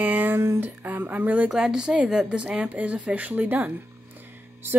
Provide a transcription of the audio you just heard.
And I'm really glad to say that this amp is officially done. So.